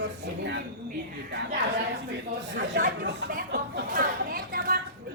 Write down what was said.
การวิธีการ ย้อนยุคแม้ของพวกเราแม้แต่ว่า